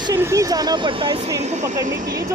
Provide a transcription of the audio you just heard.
ही जाना पड़ता है इस ट्रेन को पकड़ने के लिए। जो।